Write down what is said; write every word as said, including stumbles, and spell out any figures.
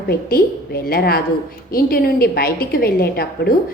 పెట్టి వెళ్ళరాదు. ఇంటి నుండి బయటికి వెళ్ళేటప్పుడు.